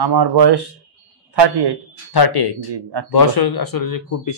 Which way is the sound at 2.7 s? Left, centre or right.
Right.